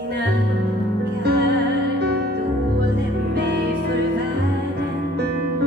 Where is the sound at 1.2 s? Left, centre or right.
Right.